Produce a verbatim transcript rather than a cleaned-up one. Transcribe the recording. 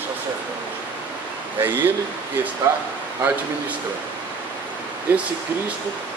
Sacerdote. É ele que está administrando. Esse Cristo.